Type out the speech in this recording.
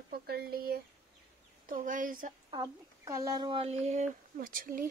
पकड़ लिए। तो गाइस अब कलर वाली है मछली।